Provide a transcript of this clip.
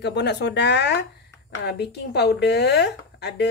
Bikarbonat soda, baking powder, ada.